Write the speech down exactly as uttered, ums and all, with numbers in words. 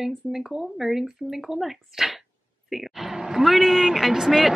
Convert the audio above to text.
Doing something cool, reading something cool next. See you. Good morning! I just made it.